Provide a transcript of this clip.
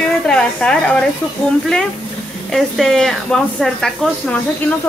De trabajar, ahora es su cumple. Vamos a hacer tacos, nomás aquí nosotros.